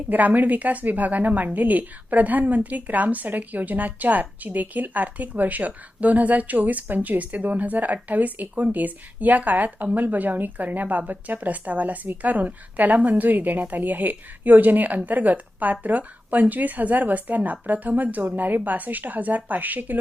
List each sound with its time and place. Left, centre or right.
0.1 s speech: right